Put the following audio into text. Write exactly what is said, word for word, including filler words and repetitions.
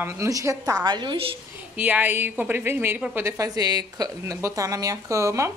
nos retalhos. E aí comprei vermelho pra poder fazer, botar na minha cama.